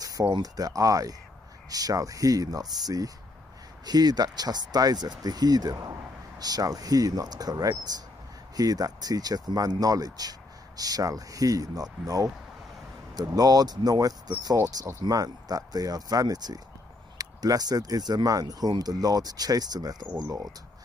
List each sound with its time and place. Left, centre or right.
0.4 s speech: right